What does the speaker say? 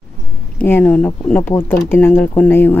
Ayan o, naputol. Tinanggal ko na yung